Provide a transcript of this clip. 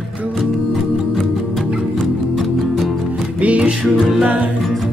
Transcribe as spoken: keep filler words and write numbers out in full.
Michulai.